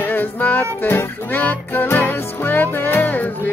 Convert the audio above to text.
Martes, miércoles, jueves.